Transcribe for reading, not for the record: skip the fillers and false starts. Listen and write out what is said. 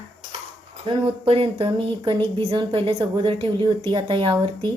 पुरण होतपर्यंत मी ही कणिक भिजवून पहिलेच अगोदर ठेवली होती. आता यावरती.